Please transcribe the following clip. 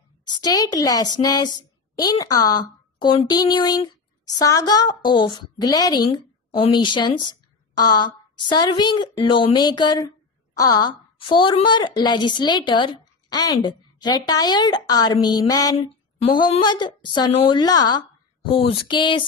Statelessness in a continuing saga of glaring omissions, a serving lawmaker, a former legislator and retired army man Mohammad Sanaullah, whose case